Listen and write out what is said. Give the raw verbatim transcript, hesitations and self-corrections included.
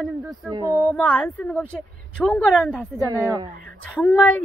님도 쓰고 뭐 안 쓰는 거 없이 좋은 거라는 다 쓰잖아요. 예. 정말.